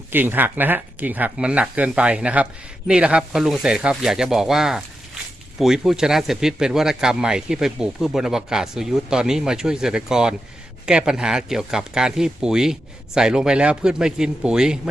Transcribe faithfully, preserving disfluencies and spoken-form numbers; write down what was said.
กิ่งหักนะฮะกิ่งหักมันหนักเกินไปนะครับ นี่แหละครับคุณลุงเศรษฐ์ครับอยากจะบอกว่า ปุ๋ยผู้ชนะเสพพิษเป็นนวัตกรรมใหม่ที่ไปปลูกพืชบนอวกาศสุยุทธตอนนี้มาช่วยเกษตรกร แก้ปัญหาเกี่ยวกับการที่ปุ๋ยใส่ลงไปแล้วพืชไม่กินปุ๋ย